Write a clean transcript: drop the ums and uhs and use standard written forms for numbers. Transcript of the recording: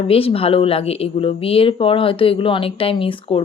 বেশ ভালোও লাগে এগুলো। বিয়ের পর হয়তো এগুলো অনেকটাই মিস করব।